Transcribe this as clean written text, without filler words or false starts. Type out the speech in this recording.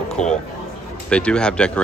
Cool. They do have decorations.